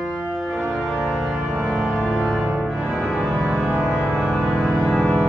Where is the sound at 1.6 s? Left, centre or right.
Centre.